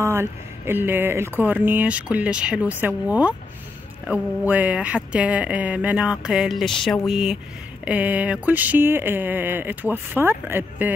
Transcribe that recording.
الكورنيش كلش حلو سووه، وحتى مناقل للشوي، كل شيء توفر.